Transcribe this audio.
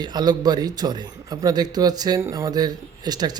আলোকবাড়ি চরে। আপনারা দেখতে পাচ্ছেন আমাদের স্ট্রাকচার।